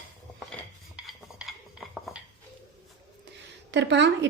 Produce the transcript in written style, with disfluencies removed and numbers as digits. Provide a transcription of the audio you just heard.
तर पहा.